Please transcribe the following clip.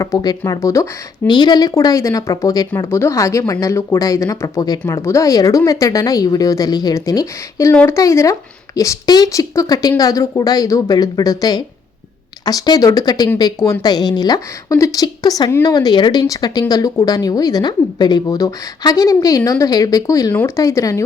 ಪ್ರಪೋಗೇಟ್ ಮಾಡ್ಬೋದು. ನೀರಲ್ಲಿ ಕೂಡ ಇದನ್ನು ಪ್ರಪೋಗೇಟ್ ಮಾಡ್ಬೋದು, ಹಾಗೆ ಮಣ್ಣಲ್ಲೂ ಕೂಡ ಇದನ್ನು ಪ್ರಪೋಗೇಟ್ ಮಾಡ್ಬೋದು. ಆ ಎರಡು ಮೆಥಡನ್ನು ಈ ವಿಡಿಯೋದಲ್ಲಿ ಹೇಳ್ತೀನಿ. ಇಲ್ಲಿ ನೋಡ್ತಾ ಇದ್ದೀರಾ, ಎಷ್ಟೇ ಚಿಕ್ಕ ಕಟಿಂಗ್ ಆದರೂ ಕೂಡ ಇದು ಬೆಳೆದ್ಬಿಡುತ್ತೆ. ಅಷ್ಟೇ ದೊಡ್ಡ ಕಟಿಂಗ್ ಬೇಕು ಅಂತ ಏನಿಲ್ಲ. ಒಂದು ಚಿಕ್ಕ ಸಣ್ಣ ಒಂದು 2 ಇಂಚ್ ಕಟಿಂಗಲ್ಲೂ ಕೂಡ ನೀವು ಇದನ್ನು ಬೆಳಿಬೋದು. ಹಾಗೆ ನಿಮಗೆ ಇನ್ನೊಂದು ಹೇಳಬೇಕು, ಇಲ್ಲಿ ನೋಡ್ತಾ ಇದ್ದೀರಾ ನೀವು.